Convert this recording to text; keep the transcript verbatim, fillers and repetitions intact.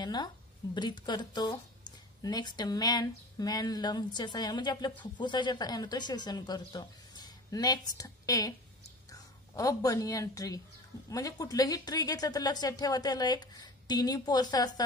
साह्यानं breathe करतो. Next man man लंग्सच्या साह्यानं म्हणजे आपल्या फुफ्फुसाच्या साह्यानं तो शोषण करतो. Next a a banyan tree, म्हणजे कुठलंही ट्री घेतलं तर लक्षात ठेवा, त्याला एक टिनी पोर्स असतात.